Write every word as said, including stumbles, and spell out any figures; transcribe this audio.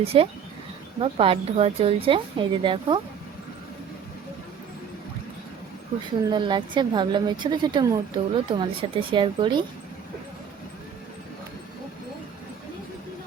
চলছে বা পাট ধোয়া চলছে। এই যে দেখো, খুব সুন্দর লাগছে। ভাবলাম এই ছোটো ছোটো মুহূর্তগুলো তোমাদের সাথে শেয়ার করি।